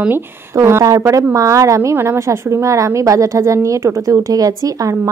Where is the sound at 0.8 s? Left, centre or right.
Right.